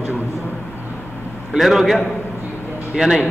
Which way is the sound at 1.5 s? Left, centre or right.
Centre.